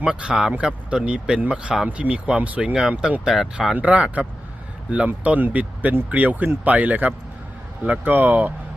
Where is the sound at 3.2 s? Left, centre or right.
Centre.